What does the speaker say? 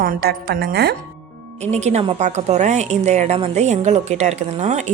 Contact பண்ணுங்கள். இன்றைக்கி நம்ம பார்க்க போகிற இந்த இடம் வந்து எங்கே லொக்கேட்டாக இருக்குதுன்னா,